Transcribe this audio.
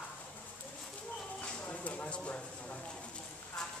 You've got a nice breath. I like you.